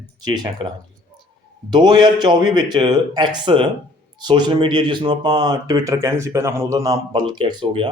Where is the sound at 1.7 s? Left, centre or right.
Centre.